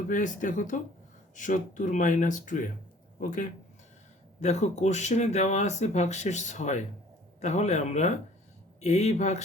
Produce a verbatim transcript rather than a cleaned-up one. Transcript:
পেয়েছি দেখো তো? সত্তর মাইনাস টু এ। ওকে, দেখো, কোশ্চেনে দেওয়া আছে ভাগশেষ ছয়। তাহলে আমরা এই ভাগ।